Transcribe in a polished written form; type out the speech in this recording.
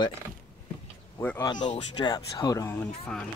But where are those straps? Hold on, let me find them.